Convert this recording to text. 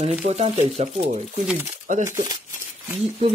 L'importante è il sapore, quindi adesso proviamo.